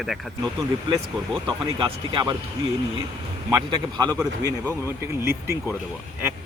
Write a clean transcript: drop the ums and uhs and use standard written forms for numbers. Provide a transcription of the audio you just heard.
দেখা নতুন রিপ্লেস করব, তখন এই গাছটিকে আবার ধুয়ে নিয়ে মাটিটাকে ভালো করে ধুয়ে নেব এবং এটাকে লিফটিং করে দেবো। এক।